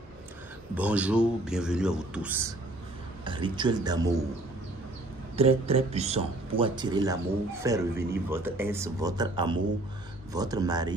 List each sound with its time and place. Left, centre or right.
0.7 s speech: centre
5.3 s speech: centre